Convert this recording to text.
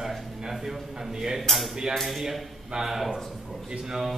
Ignacio and Miguel and Lucía and Elías, but Of course, of course. It's not.